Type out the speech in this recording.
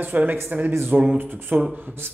Söylemek istemedi, biz zorunlu tuttuk.